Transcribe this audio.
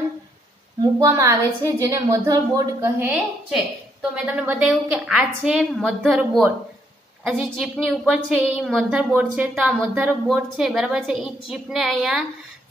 મૂકવામાં આવે છે, જેને મધરબોર્ડ કહે છે. તો મેં તમને બતાવ્યું કે આ છે મધરબોર્ડ. આ જે ચીપની ઉપર છે એ મધરબોર્ડ છે. તો આ મધરબોર્ડ છે, બરાબર છે, એ ચીપને અહીંયા.